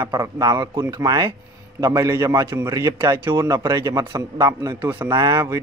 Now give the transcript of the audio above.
ប្រដាល់គុនខ្មែរ ដើម្បីលើកយកមកជម្រាបចែកជូនដល់ប្រិយមិត្តស្ដាប់និងទស្សនា។